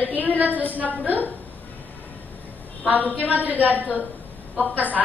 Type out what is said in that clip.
టీవీలో చూసినప్పుడు మా ముఖ్యమంత్రి గారితో ఒక్కసారి.